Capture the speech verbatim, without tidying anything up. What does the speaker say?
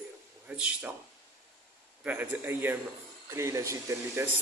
وهاد الشتاء بعد أيام قليله جدا اللي دازت.